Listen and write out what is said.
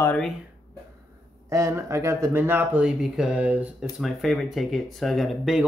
Lottery. And I got the Monopoly because it's my favorite ticket, so I got a big